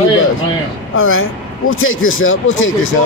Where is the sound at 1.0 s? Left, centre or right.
Left.